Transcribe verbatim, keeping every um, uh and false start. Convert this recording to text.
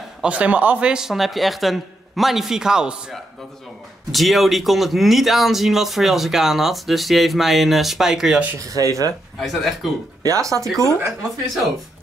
Als het helemaal af is, dan heb je echt een magnifiek house. Ja, dat is wel mooi. Gio die kon het niet aanzien wat voor jas ik aan had. Dus die heeft mij een uh, spijkerjasje gegeven. Hij staat echt cool. Ja, staat hij cool? Echt, wat vind je zelf?